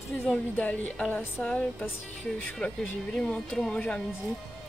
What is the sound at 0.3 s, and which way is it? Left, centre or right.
A woman's voice, left.